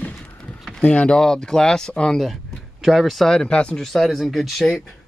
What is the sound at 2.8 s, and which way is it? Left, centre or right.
Speech, centre.